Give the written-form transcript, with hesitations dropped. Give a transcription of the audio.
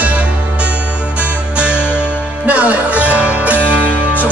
Now then.